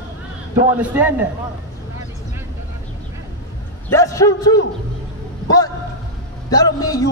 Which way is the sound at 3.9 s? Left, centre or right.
Centre.